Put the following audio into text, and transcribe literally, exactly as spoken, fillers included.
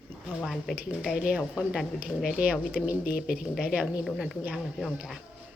เบาหวานไปถึงได้แล้วความดันไปถึงได้แล้ว วิตามินดีไปถึงได้แล้วนี่โน่นนั่นทุกอย่างนะพี่น้องจ๋า